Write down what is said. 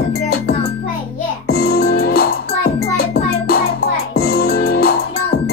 Girls don't play, yeah. Play, play, play, play, play. We don't.